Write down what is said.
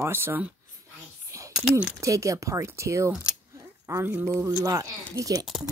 Awesome. You can take it apart too. Arms move a lot. You can.